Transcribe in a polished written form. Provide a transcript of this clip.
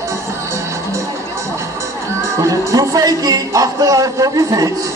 Doe fakie, achteruit op je fiets.